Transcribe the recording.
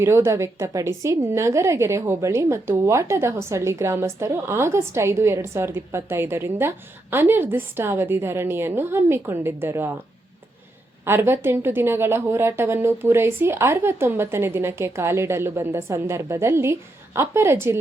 ವಿರೋಧ ವ್ಯಕ್ತಪಡಿಸಿ ನಗರಗೆರೆ ಹೋಬಳಿ ಮತ್ತು ವಾಟದ ಹೊಸಳ್ಳಿ ಗ್ರಾಮಸ್ಥರು ಆಗಸ್ಟ್ 5, 2025ರಿಂದ ಅನಿರ್ದಿಷ್ಟಾವಧಿ ಧರಣಿಯನ್ನು ಹಮ್ಮಿಕೊಂಡಿದ್ದರು. 68 ದಿನಗಳ ಹೋರಾಟವನ್ನು ಪೂರೈಸಿ 69ನೇ ದಿನಕ್ಕೆ ಕಾಲಿಡಲು ಬಂದ ಸಂದರ್ಭದಲ್ಲಿ ಅಪರ ಜಿಲ್ಲಾ.